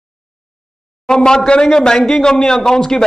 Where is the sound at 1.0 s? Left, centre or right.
Centre.